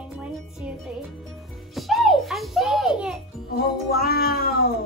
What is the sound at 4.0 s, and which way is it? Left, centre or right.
Music, left.